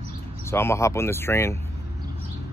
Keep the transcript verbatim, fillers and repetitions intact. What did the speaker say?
So I'm gonna hop on this train.